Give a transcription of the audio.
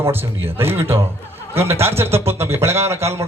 ಮಾಡಿಸಿ ಅವ್ನಿಗೆ ದಯವಿಟ್ಟು. ಇವನ್ನ ಟಾರ್ಚರ್ ತಪ್ಪುತ್ತೆ ನಮಗೆ. ಬೆಳಗಾನ ಕಾಲ್.